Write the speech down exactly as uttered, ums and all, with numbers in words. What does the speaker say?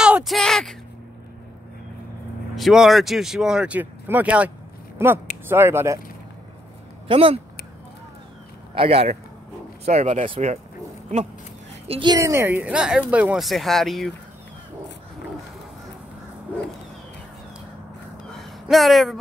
Attack! She won't hurt you. She won't hurt you. Come on, Callie. Come on. Sorry about that. Come on. I got her. Sorry about that, sweetheart. Come on. You get in there. Not everybody wants to say hi to you. Not everybody.